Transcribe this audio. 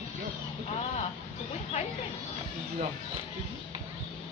ああ、そこに入りたいのか。羊だ。羊。